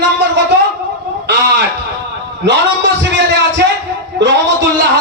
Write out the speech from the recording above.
নম্বর কত? 8। 9 নম্বর সিরিয়ালে আছে রহমতুল্লাহ।